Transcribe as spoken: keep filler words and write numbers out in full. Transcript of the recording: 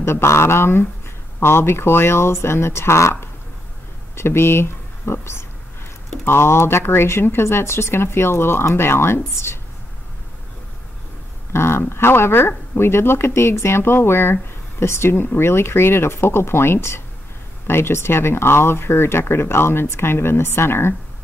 The bottom all be coils and the top to be, whoops, all decoration, because that's just gonna feel a little unbalanced. Um, however, we did look at the example where the student really created a focal point by just having all of her decorative elements kind of in the center.